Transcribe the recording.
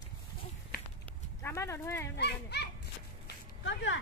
আমাৰ নধৰে, নাজানে।